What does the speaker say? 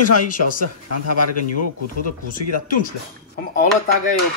炖上1个小时，让它把这个牛肉骨头的骨髓给它炖出来。我们熬了大概有。